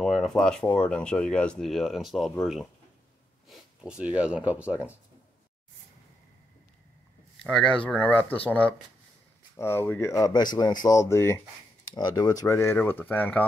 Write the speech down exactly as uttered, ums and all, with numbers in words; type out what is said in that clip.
We're gonna flash forward and show you guys the uh, installed version. We'll see you guys in a couple seconds. All right guys, we're gonna wrap this one up. Uh, we uh, basically installed the uh, DeWitt's radiator with the fan comp.